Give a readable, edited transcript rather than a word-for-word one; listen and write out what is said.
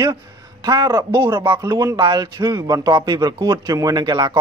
ថារបួសរបស់ខ្លួនដែលឈឺបន្ទាប់ពីប្រកួតជាមួយនឹងកីឡាករ។